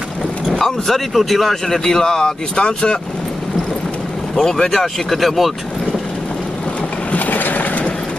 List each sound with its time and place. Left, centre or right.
0.6 s a man's voice: centre; by 3.0 s left
4.4 s a man's voice: centre
7.1 s vehicle: left